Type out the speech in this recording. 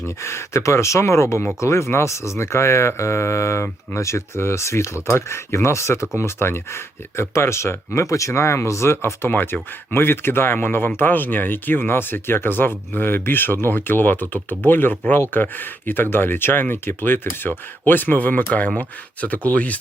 Тепер, що ми робимо, коли в нас зникає значить, світло, так? І в нас все в такому стані. Перше, ми починаємо з автоматів. Ми відкидаємо навантаження, які в нас, як я казав, більше 1 кВт, тобто бойлер, пралка і так далі, чайники, плити, все. Ось ми вимикаємо. Це таку логістику.